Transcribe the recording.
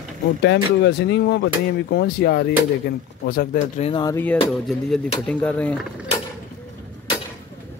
वो टाइम तो वैसे नहीं हुआ, पता नहीं अभी कौन सी आ रही है, लेकिन हो सकता है ट्रेन आ रही है तो जल्दी जल्दी फिटिंग कर रहे हैं।